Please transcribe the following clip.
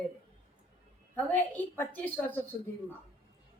હવે એ 25 વર્ષ સુધીમાં.